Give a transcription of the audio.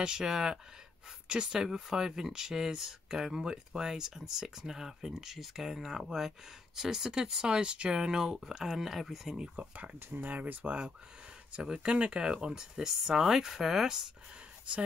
Measure just over 5 inches going widthways and 6.5 inches going that way. So it's a good size journal and everything you've got packed in there as well. So we're going to go onto this side first. So